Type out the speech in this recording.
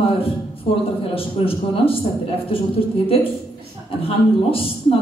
Foreldrafélags grunnskólans, þetta er eftirsóttur titill, en hann losnaði.